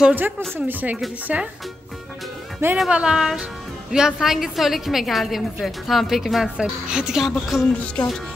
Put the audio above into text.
Soracak mısın bir şey girişe? Merhabalar. Rüya sen git söyle kime geldiğimizi. Tamam peki ben söyle. Hadi gel bakalım Rüzgar.